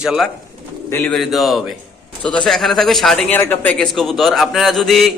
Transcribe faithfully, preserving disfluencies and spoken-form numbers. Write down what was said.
ইনশাল্লাহ ডেলিভারি দেওয়া হবে। তো দর্শক, এখানে থাকবে শার্টিং এর একটা প্যাকেজ কবুতর। আপনারা যদি